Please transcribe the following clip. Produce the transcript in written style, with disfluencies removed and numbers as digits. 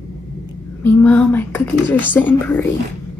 Meanwhile, my cookies are sitting pretty.